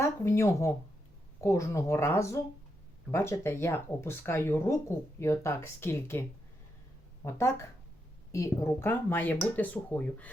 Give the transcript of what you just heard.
Так в нього кожного разу, бачите, я опускаю руку і отак скільки, отак, і рука має бути сухою.